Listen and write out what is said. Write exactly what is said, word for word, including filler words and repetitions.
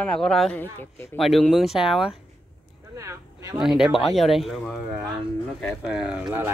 Nào cô thôi. Ngoài đường mương sao á. Để bỏ vô đi. Nó kẹp la.